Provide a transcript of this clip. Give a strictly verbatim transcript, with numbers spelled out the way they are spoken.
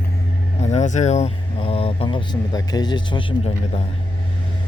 안녕하세요. 어, 반갑습니다. 케이지 초심조입니다.